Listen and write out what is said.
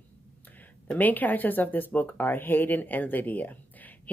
The main characters of this book are Hayden and Lydia.